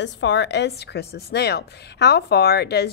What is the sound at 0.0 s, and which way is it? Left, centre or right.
A woman's voice, left.